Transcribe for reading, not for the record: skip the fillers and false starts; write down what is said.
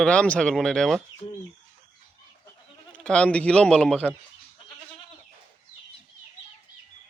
রাম ছাগল মনে হয় এটা আমার। কান দেখি লম্বা লম্বা কান।